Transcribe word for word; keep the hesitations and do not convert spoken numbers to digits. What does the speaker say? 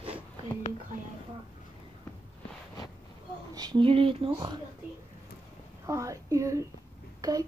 Oké, nu ga jij voor. Zien jullie het nog? Zie dat ding? Ah, hier. Kijk.